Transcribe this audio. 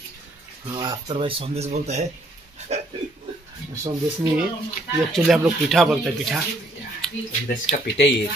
हाँ, अख्तर भाई संदेश बोलता है, संदेश नहीं है ये, एक्चुअली हम लोग पीठा बोलते हैं, पीठा। संदेश का पीठा ही है।